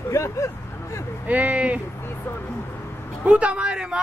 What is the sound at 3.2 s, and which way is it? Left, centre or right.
Speech, centre.